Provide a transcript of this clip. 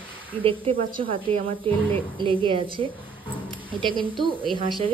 দেখতে পাচ্ছ হাতে আমার তেল লেগে আছে। এটা কিন্তু এই হাঁসের।